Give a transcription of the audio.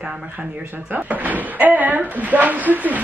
Kamer ga neerzetten. En dan zitten